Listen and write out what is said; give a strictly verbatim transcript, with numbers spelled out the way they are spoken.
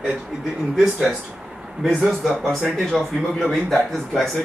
In this test measures the percentage of hemoglobin that is glycated.